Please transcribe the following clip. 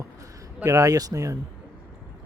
Pirayos na yun.